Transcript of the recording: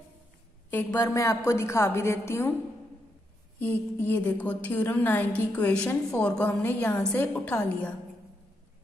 एक बार मैं आपको दिखा भी देती हूँ। ये देखो, थ्योरम 9 की इक्वेशन 4 को हमने यहाँ से उठा लिया।